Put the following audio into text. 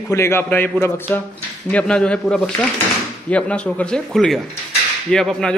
खुलेगा अपना ये पूरा बक्सा, ये अपना जो है पूरा बक्सा ये अपना शोकर से खुल गया। ये अब अपना जो।